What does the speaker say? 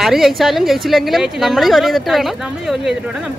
ആര് ജയിച്ചാലും ജയിച്ചില്ലെങ്കിലും നമ്മൾ ജോലി ചെയ്തിട്ട് വേണം. നമ്മൾ ജോലി ചെയ്തിട്ട് വേണം.